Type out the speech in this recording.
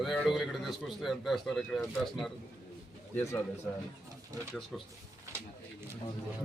10 అడుగులు ఇక్కడ తీసుకొస్తే ఎంత వేస్తారు? ఇక్కడ ఎంత వేస్తున్నారు? చేసాను సార్. తీసుకొస్తే.